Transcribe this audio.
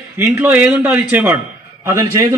ఇంట్లో ఏదుంటే అది ఇచ్చేవాడు. అతని చేతిలో.